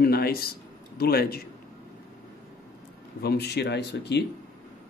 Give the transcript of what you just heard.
Terminais do LED. Vamos tirar isso aqui.